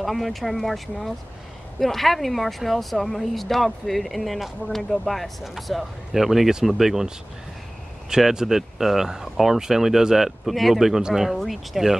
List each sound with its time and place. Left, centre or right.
0.0 s speech: centre
8.2 s speech: centre
11.0 s speech: centre
11.3 s speech: centre